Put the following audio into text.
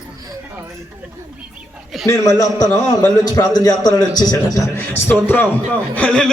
నేను మళ్ళీ వస్తాను, మళ్ళీ వచ్చి ప్రార్థన చేస్తానని వచ్చేసాడట. స్తోత్రం. హల్లెలూయా.